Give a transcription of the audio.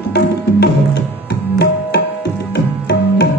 (no speech)